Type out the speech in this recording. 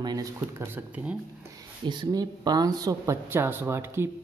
Minus खुद कर सकते हैं। इसमें 550 वाट की।